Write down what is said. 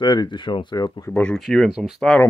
4000. Ja tu chyba rzuciłem tą starą.